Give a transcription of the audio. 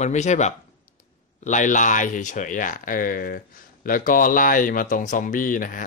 มันไม่ใช่แบบ ลายลายเฉยๆอ่ะ เออ แล้วก็ไล่มาตรงซอมบี้นะฮะ